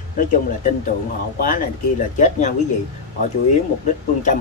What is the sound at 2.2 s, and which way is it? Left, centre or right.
Speech, centre.